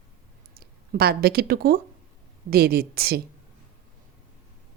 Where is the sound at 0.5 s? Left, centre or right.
Right.